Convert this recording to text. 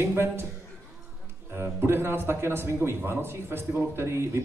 Swing Band bude hrát také na Swingových Vánocích, festivalu, který